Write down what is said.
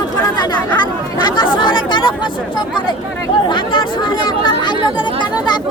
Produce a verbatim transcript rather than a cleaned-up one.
করা যায় না। আর ঢাকা শহরে কেন প্রশিক্ষণ করে? ঢাকা শহরে একটা পাইলটের কেন দেয়?